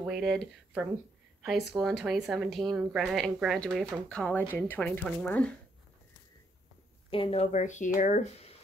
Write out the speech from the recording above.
From high school in 2017 and graduated from college in 2021. And over here,